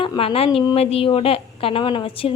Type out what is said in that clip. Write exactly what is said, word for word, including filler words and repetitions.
மன நிம்மதியோட கணவனை வச்சு.